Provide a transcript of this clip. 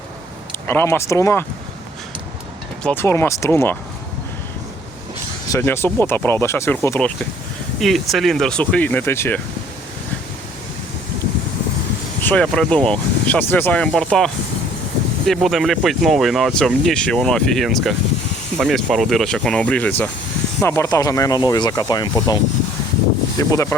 Рама струна, платформа струна. Сьогодні субота, правда, зараз Юрко трошки. І циліндр сухий, не тече. Що я придумав? Зараз зрізаємо борта і будемо ліпити новий на цьому дніщі, воно офігенське. Там є пару дирочок, воно обріжеться. На борта вже, мабуть, нові закатаємо потім. І буде.